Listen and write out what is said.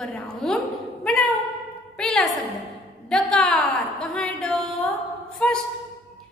Round बनाओ। पहला शब्द डकार, कहाँ है ड? फर्स्ट।